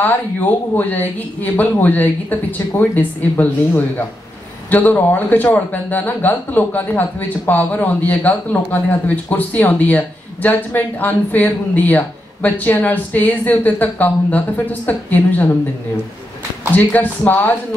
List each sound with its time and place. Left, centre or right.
0.0 s speech: left
16.7 s speech: left